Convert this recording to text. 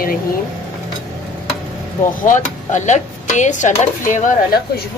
रहीम। बहुत अलग टेस्ट, अलग फ्लेवर, अलग खुशबू।